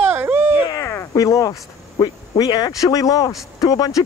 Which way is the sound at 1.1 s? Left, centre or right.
Left.